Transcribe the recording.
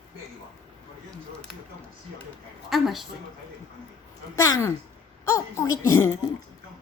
아, 맛있어. 빵! 고기.